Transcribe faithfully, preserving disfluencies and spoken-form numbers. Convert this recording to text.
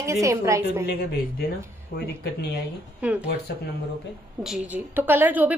Same price में लेके भेज देना, कोई दिक्कत नहीं आएगी व्हाट्सएप नंबरों पे। जी जी, तो कलर जो भी।